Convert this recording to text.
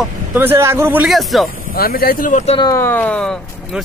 ତମେ ସେ ଆଗରୁ ବୁଲିକି ଆସିଛ? ଆମେ ଯାଇଥିଲୁ ବର୍ତ୍ତମାନ।